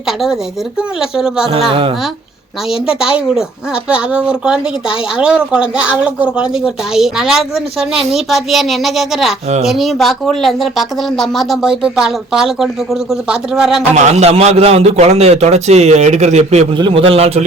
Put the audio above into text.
தடவுது இது இருக்குமில்ல, சொல்லு பார்க்கலாம். நான் எந்த தாய் விடும்? அப்போ அவள் ஒரு குழந்தைக்கு தாய், அவளே ஒரு குழந்தை, அவளுக்கு ஒரு குழந்தைக்கு ஒரு தாய். நல்லா இருக்குதுன்னு சொன்னேன், நீ பாத்தியான்னு என்ன கேட்குறா? என்னையும் பார்க்க விடல. இருந்தாலும் பக்கத்தில் இந்த அம்மா தான் போய் போய் பால் பால் கொண்டு போய் கொடுத்து கொடுத்து பார்த்துட்டு வர்றாங்க. ஆமா, அந்த அம்மாவுக்கு தான் வந்து குழந்தைய தொடச்சி எடுக்கிறது எப்படி அப்படின்னு சொல்லி முதல் நாள் சொல்லி.